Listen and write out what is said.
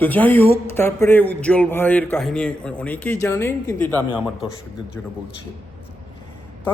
তো যাই হোক, তারপরে উজ্জ্বল ভাইয়ের কাহিনী অনেকেই জানেন, কিন্তু এটা আমি আমার দর্শকদের জন্য বলছি।